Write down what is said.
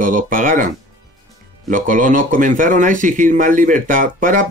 Todos pagaran. Los colonos comenzaron a exigir más libertad para